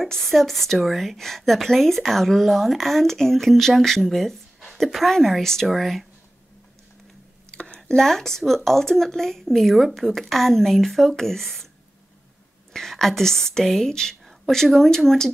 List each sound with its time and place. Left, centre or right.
0.0 s speech: centre
7.5 s a sound: centre
8.0 s speech: centre
12.7 s speech: centre